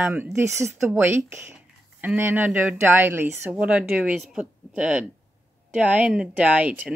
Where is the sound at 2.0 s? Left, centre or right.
Right.